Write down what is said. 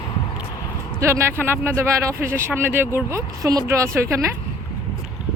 জন্য এখন আপনাদের বাইরে অফিসের সামনে দিয়ে ঘুরবো, সমুদ্র আছে ওইখানে।